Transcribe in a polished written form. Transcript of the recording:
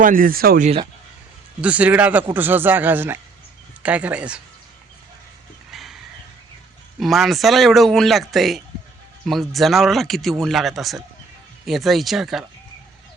बांधली सावलीला, दुसरीकडे आता कुठं सुद्धा जागाच नाही. काय करायचं? माणसाला एवढं ऊन लागतंय, मग जनावराला किती ऊन लागत असेल याचा विचार करा.